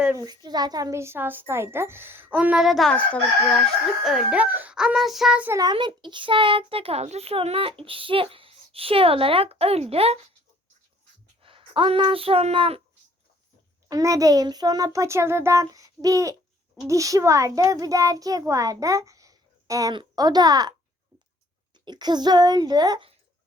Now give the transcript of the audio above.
Ölmüştü. Zaten birisi hastaydı. Onlara da hastalık bulaştırıp öldü. Ama sağ selamet ikisi ayakta kaldı. Sonra ikisi şey olarak öldü. Ondan sonra ne diyeyim? Sonra paçalıdan bir dişi vardı. Bir de erkek vardı. O da kızı öldü.